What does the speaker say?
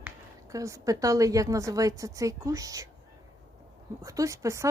Питали, як називається цей кущ. Хтось писав.